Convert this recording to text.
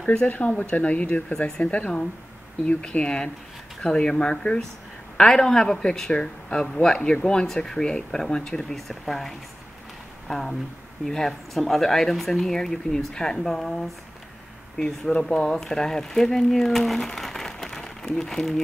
Markers at home, which I know you do because I sent that home. You can color your markers. I don't have a picture of what you're going to create, but I want you to be surprised. You have some other items in here. You can use cotton balls, these little balls that I have given you. You can